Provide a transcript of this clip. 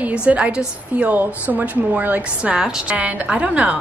Use it, I just feel so much more like snatched, and I don't know,